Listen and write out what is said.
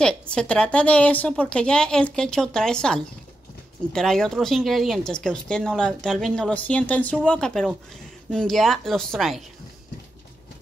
Se trata de eso porque ya el ketchup trae sal. Trae otros ingredientes que usted tal vez no los sienta en su boca, pero ya los trae.